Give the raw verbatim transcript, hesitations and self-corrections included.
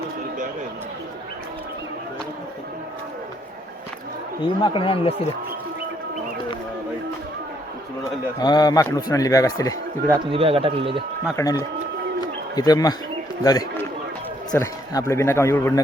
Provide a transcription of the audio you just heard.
ही माकडे आणली असतील. हा, माकडं उचलून आणली बॅग असतील. तिकडे आतमध्ये बॅगा टाकलेल्या त्या माकडे आणल्या इथं. मग जाऊ दे, चला आपलं बिना काम एवढं.